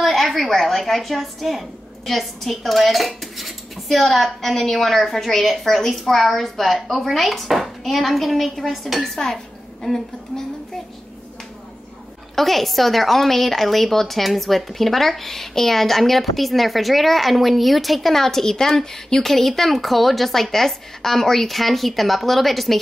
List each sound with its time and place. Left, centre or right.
0.0 s a woman's voice: centre
12.4 s a woman's voice: centre